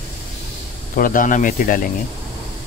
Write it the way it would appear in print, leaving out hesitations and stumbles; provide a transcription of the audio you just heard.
थोड़ा दाना मेथी डालेंगे।